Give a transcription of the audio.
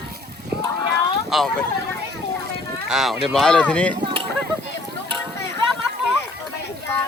เอาไป อ้าวเรียบร้อยเลยทีนี้